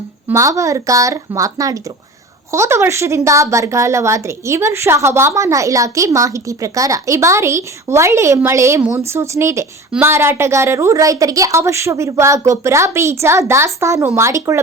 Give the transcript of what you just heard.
ಮಾವರ್ಕಾರ್ ಮಾತನಾಡಿದರು. ಹೋದ ವರ್ಷದಿಂದ ಬರಗಾಲವಾದರೆ ಈ ವರ್ಷ ಹವಾಮಾನ ಇಲಾಖೆ ಮಾಹಿತಿ ಪ್ರಕಾರ ಈ ಬಾರಿ ಒಳ್ಳೆ ಮಳೆ ಮುನ್ಸೂಚನೆ ಇದೆ. ಮಾರಾಟಗಾರರು ರೈತರಿಗೆ ಅವಶ್ಯವಿರುವ ಗೊಬ್ಬರ, ಬೀಜ ದಾಸ್ತಾನು ಮಾಡಿಕೊಳ್ಳ.